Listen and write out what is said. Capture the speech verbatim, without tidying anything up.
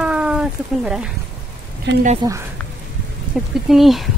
सुकून भरा है, ठंडा सा। कितनी।